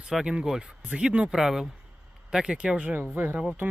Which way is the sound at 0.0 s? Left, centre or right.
Centre.